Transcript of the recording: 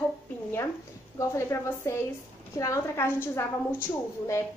Roupinha, igual eu falei pra vocês, que lá na outra casa a gente usava multiuso, né?